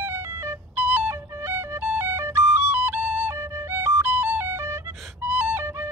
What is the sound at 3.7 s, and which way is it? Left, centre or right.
Music, right.